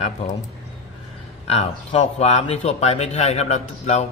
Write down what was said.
ครับผม อ้าวข้อความนี่ทั่วไปไม่ใช่ครับเรา